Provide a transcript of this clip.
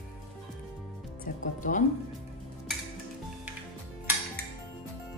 Це котон.